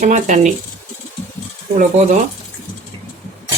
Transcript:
கொஞ்சமாக தண்ணி, இவ்வளோ போதும்.